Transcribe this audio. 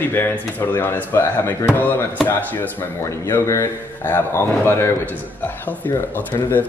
Barren, to be totally honest, but I have my granola, my pistachios for my morning yogurt. I have almond butter, which is a healthier alternative.